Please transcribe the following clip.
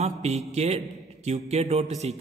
Pk Qk dot C.